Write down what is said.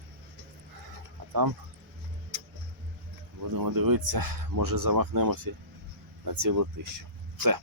А там будемо дивитися, може, замахнемося на цілу 1000. Все.